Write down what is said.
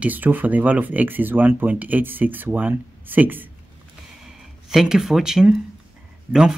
It is true for the value of x is 1.8616. Thank you for watching. Don't